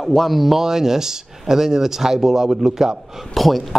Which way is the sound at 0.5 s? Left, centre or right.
Centre.